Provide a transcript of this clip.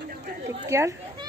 Take care.